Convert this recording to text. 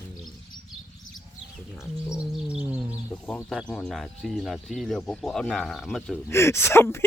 เป็นหน้าสอง เจ้าของตัดหัวหน้าสี่ หน้าสี่แล้วบ่พอเอาหน้าห้ามาเสริม ซ้ำ